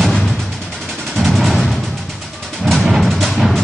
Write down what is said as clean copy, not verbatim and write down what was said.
(no speech)